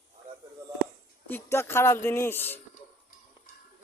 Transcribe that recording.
TikTok খারাপ জিনিস।